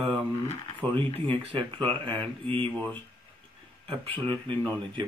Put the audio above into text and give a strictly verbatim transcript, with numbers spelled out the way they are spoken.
Um, for eating, et cetera, and he was absolutely knowledgeable.